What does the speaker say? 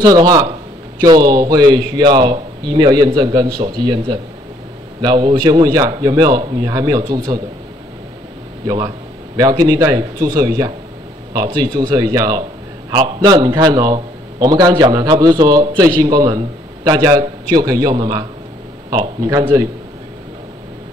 册的话，就会需要 email 验证跟手机验证。来，我先问一下，有没有你还没有注册的？有吗？不要给你带你注册一下，好，自己注册一下哦。好，那你看哦，我们刚刚讲的，它不是说最新功能大家就可以用了吗？好，你看这里。